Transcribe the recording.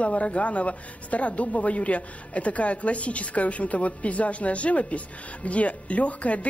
Роганова, Стародубова Юрия. Это такая классическая, в общем-то, вот пейзажная живопись, где легкая